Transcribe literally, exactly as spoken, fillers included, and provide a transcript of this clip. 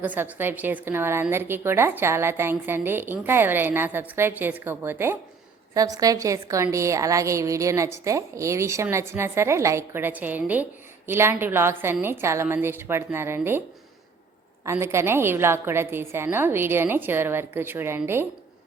Subscribe చేసుకున్న వాళ్ళందరికీ కూడా చాలా thanks అండి. ఇంకా ఎవరైనా సబ్స్క్రైబ్ చేసుకోకపోతే సబ్స్క్రైబ్ చేసుకోండి. అలాగే ఈ వీడియో నచ్చితే, ఏ విషయం నచ్చినా సరే లైక్ కూడా చేయండి. ఇలాంటి వ్లాగ్స్ అన్నీ చాలామంది ఇష్టపడుతున్నారండి, అందుకనే ఈ వ్లాగ్ కూడా తీశాను. వీడియోని చివరి వరకు చూడండి.